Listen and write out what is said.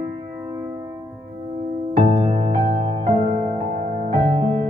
(no speech)